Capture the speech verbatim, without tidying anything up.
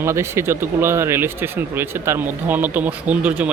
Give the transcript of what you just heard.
বাংলাদেশে যতগুলো railway station রয়েছে তার মধ্যে অন্যতম সৌন্দর্যময়।